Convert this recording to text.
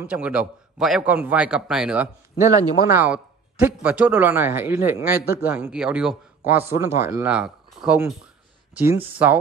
800.000 đồng. Và em còn vài cặp này nữa. Nên là những bác nào thích và chốt đôi loa này hãy liên hệ ngay tới cửa hàng Inky Audio qua số điện thoại là 096.